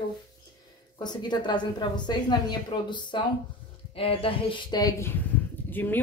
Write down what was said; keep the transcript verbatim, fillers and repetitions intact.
Eu consegui estar trazendo pra vocês na minha produção é, da hashtag de mil.